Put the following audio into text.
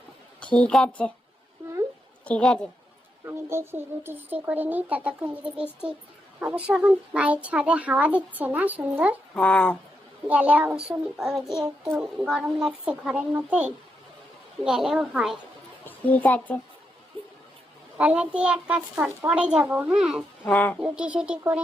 ঠিক আছে। হুম। ঠিক আছে। আমি দেখি রুটি টুটি করে নিই, ততক্ষণ যদি বৃষ্টি, অবশ্য এখন বাইরের ছাদে হাওয়া দিচ্ছে না সুন্দর। হ্যাঁ। গেলে অবশ্য ওই যে একটু গরম লাগছে ঘরের মধ্যে, গেলেও হয়। ঠিক আছে। তাহলে তুই এক কাজ কর, পরে যাব, হ্যাঁ। হ্যাঁ। রুটি শুটি করে।